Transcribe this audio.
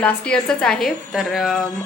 Last इयरचंच आहे. तर.